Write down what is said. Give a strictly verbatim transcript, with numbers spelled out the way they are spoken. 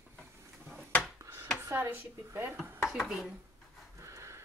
Și sare și piper și vin.